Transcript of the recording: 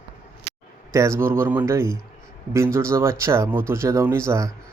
त्याचबरोबर मंडळी, बिनजोडचा बादशाह मथुरच्या दावणीचा.